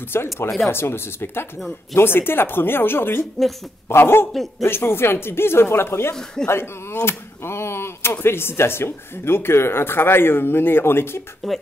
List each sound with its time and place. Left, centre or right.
0.1 s speech: left
4.3 s speech: centre
4.6 s speech: left